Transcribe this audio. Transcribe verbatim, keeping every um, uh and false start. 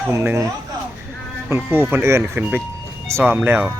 ทุ่มหนึ่ง คุณครูเพิ่นเอิ้นขึ้นไปซ้อมแล้ว